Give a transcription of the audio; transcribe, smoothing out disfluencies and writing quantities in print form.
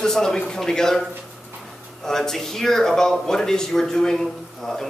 This time that we can come together to hear about what it is you are doing and